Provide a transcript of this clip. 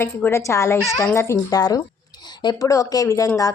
కూడా చాలా ఇష్టంగా తింటారు. ఎప్పుడు ఒకే విధంగా.